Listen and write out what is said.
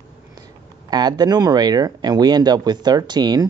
Add the numerator, and we end up with 13.